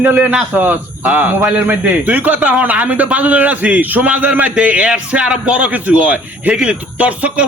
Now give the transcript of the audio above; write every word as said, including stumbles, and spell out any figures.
লয়ে নাচস হ্যাঁ। মোবাইলের মধ্যে। তুই কথা হন, আমি তো বাজুদের আছি সমাজের মধ্যে, এর চেয়ে আরো বড় কিছু হয়, সেগুলি তোর চক্কর।